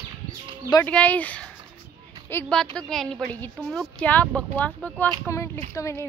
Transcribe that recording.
But guys एक बात तो कहनी पड़ेगी, तुम लोग क्या बकवास बकवास कमेंट लिखते हो मेरे।